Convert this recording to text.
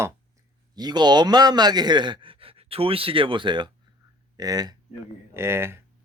이거 어마어마하게 좋은 시계 보세요. 예. 여기. 예.